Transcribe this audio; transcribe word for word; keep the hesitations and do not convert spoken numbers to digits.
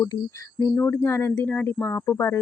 നിന്നോട് ഞാൻ എന്തിനാടി മാപ്പ് പറയുന്നത്?